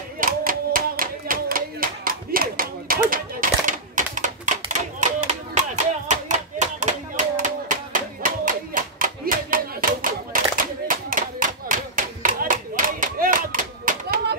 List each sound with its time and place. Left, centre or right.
0.2 s hands: right
5.2 s clapping: right